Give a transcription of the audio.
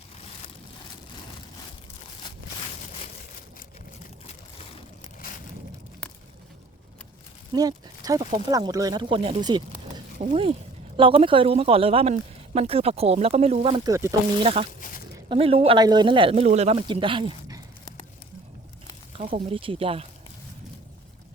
เนี่ยใช่ผักโขมฝรั่งหมดเลยนะทุกคนเนี่ยดูสิ อุ้ยเราก็ไม่เคยรู้มาก่อนเลยว่ามันคือผักโขมแล้วก็ไม่รู้ว่ามันเกิดอยู่ตรงนี้นะคะ มันไม่รู้อะไรเลยนั่นแหละ ไม่รู้เลยว่ามันกินได้ เขาคงไม่ได้ฉีดยา